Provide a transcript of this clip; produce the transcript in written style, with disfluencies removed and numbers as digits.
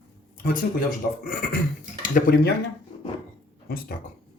Оцінку я вже дав. Для порівняння. Ось так.